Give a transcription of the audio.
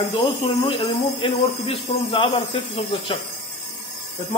And also remove any workpiece from the upper surface of the chuck. It.